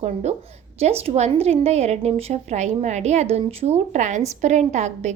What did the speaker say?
Just 1ರಿಂದ 2 ನಿಮಿಷ fry ಮಾಡಿ ಅದೊಂಚೂರು transparent ಆಗಬೇಕು.